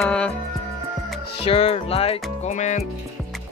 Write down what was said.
Share, like, comment.